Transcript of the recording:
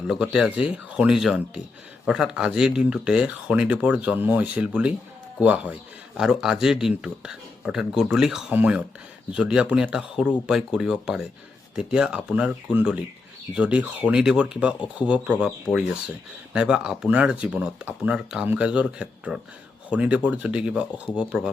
লগতে আজি শনি জয়ন্তী, অৰ্থাৎ আজিৰ দিনটোতে শনিদেৱৰ জন্ম হৈছিল বুলি কোৱা হয়। আৰু আজিৰ দিনটোত অৰ্থাৎ গধূলি সময়ত যদি আপুনি এটা সৰু উপায় কৰিব পাৰে, তেতিয়া আপোনাৰ কুণ্ডলীত যদি শনিদেৱৰ কিবা অশুভ প্ৰভাৱ পৰি আছে, নাইবা আপোনাৰ জীৱনত আপোনাৰ কাম কাজৰ ক্ষেত্ৰত শনিদেৱৰ যদি কিবা অশুভ প্ৰভাৱ।